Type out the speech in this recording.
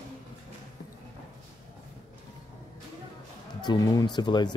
Dilmun civilization.